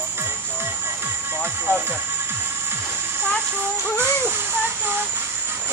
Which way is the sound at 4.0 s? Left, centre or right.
Right.